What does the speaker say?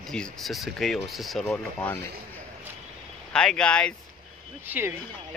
دي څه څه کوي او څه څه رول روان دی. Hi guys.